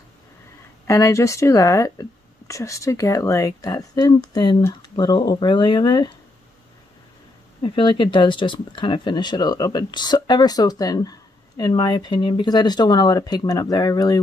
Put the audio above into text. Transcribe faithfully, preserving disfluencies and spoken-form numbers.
And I just do that just to get like that thin, thin little overlay of it. I feel like it does just kind of finish it a little bit, so ever so thin, in my opinion, because I just don't want a lot of pigment up there. I really